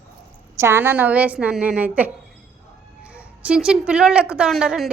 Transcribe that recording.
చాలా నవ్వేసినాను నేనైతే. చిన్న చిన్న పిల్లోళ్ళు ఎక్కుతూ ఉండారండి.